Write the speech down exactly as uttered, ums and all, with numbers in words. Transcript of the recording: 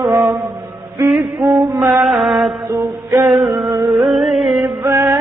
ربكما تكذبان؟